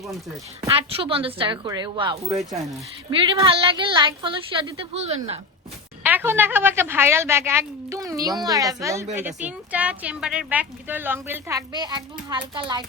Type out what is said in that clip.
850 টাকা করে। ওয়াও, পুরাই চায়না। ভিডিওটি ভালো লাগলে like, follow, share দিতে ভুলবেন না। এখন দেখাবো একটা ভাইরাল ব্যাগ, একদম new Long belt আছে, arrival. এটা long belt আছে। তিনটা চেম্বারের ব্যাগ, ভিতরে লং বেল্ট থাকবে, একদম হালকা লাইট।